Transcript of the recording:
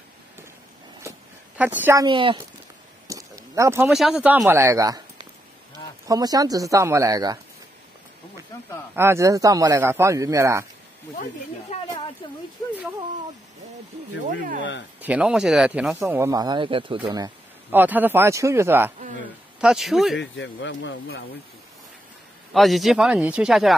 它下面那个泡沫箱是咋么来个？啊？泡沫箱子是咋么来个？泡沫箱子啊？啊，这是咋么来个？放玉米了。我给你看了，这没秋雨哈，这为什么？停了，我现在停了，是我马上要给偷走呢。哦，它是放在秋鱼是吧？嗯。它秋鱼。我哦，已经放了泥鳅下去了。